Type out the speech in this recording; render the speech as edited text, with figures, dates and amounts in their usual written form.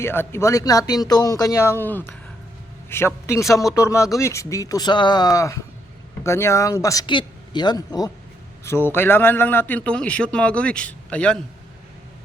At ibalik natin tong kanyang shafting sa motor, mga gawiks, dito sa kanyang basket. Yan, oh. So kailangan lang natin tong i-shoot, mga gawiks. Ayan.